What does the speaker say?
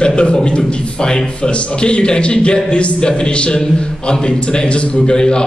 Better for me to define first. Okay, you can actually get this definition on the internet and just Google it out.